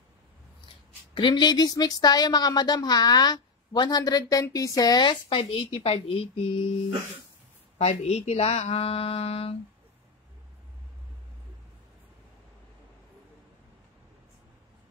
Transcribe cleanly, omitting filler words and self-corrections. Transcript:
Cream Ladies Mix tayo mga madam ha. 110 pieces, 580, 580. 580 lang.